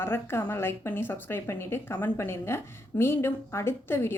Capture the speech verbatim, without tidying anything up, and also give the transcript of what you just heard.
மறக்காமல் லைக் பண்ணி சப்ஸ்கிரைப் பண்ணிவிட்டு கமெண்ட் பண்ணிடுங்க. மீண்டும் அடுத்த வீடியோ.